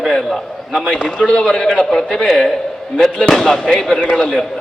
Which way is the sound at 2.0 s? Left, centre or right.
Centre.